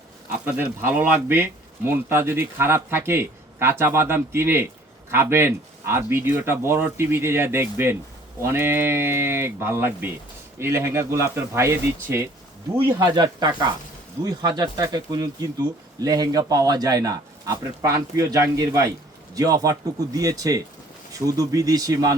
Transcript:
আপনাদের ভালো লাগবে। মনটা যদি খারাপ থাকে কাঁচা বাদাম কিনে খাবেন, আর ভিডিওটা বড় টিভিতে যা দেখবেন, অনেক ভালো লাগবে। এই লেহেঙ্গাগুলো আপনার ভাইয়ে দিচ্ছে 2000 টাকা। 2000 টাকা কোনো কিন্তু লেহেঙ্গা পাওয়া যায় না। আপনার প্রাণপ্রিয় জাহাঙ্গীর ভাই যে অফারটুকু দিয়েছে, শুধু বিদেশি মানুষ।